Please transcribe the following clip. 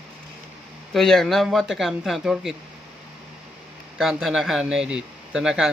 ตัวอย่างนวัตกรรมทางธุรกิจ การธนาคารในอดีตธนาคาร